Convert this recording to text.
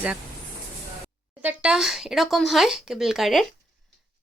যাক। ভেতরটা এরকম হয় কেবল কারের।